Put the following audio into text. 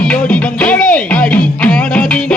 ஓடி வந்தேன். அடி ஆனதி.